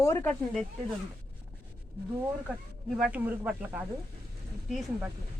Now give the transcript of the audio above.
Door కట్టను ఎత్తేది ఉంది. Door cut ఈ బట్టలు మురికి బట్టలు కాదు, తీసిన బట్టలు.